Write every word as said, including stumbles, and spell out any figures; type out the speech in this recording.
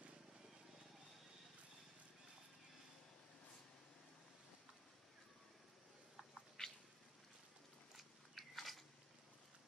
(no speech)